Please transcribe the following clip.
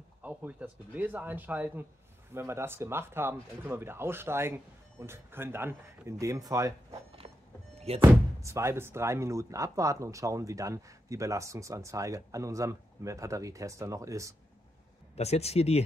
Auch ruhig das Gebläse einschalten. Und wenn wir das gemacht haben, dann können wir wieder aussteigen und können dann in dem Fall jetzt 2 bis 3 Minuten abwarten und schauen, wie dann die Belastungsanzeige an unserem Batterietester noch ist. Dass jetzt hier die